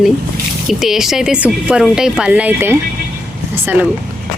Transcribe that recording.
ఈ టేస్ట్ అయితే సూపర్ ఉంటాయి పళ్ళు అయితే అసలు.